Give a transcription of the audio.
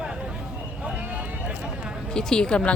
พิธีกำลัง